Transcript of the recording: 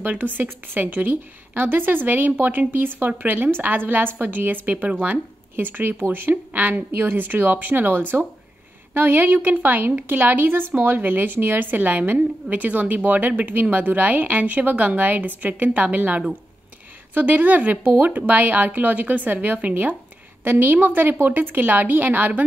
To 6th century. Now this is very important piece for prelims as well as for GS paper 1, history portion, and your history optional also. Now here you can find Keeladi is a small village near Silaiman, which is on the border between Madurai and Shivagangai district in Tamil Nadu. So there is a report by Archaeological Survey of India. The name of the report is Keeladi, an urban